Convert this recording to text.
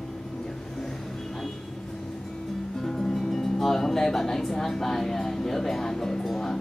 Rồi hôm nay bạn Ánh sẽ hát bài Nhớ về Hà Nội của.